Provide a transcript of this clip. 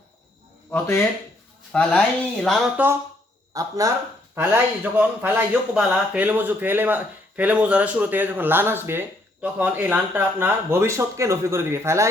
অতএব ফালাই লানত আপনার ফালাই যখন ফালাই ইউকবালা ফেলে মুজারের শুরুতে যখন লান আসবে তখন এই লানটা আপনার ভবিষ্যৎকে নফি করে দিবে। ফালাই।